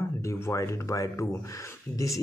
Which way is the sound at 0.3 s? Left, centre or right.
Left.